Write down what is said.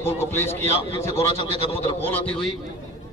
Ball को place किया, फिर से गोराचंद के कदमों तक बॉल आती हुई।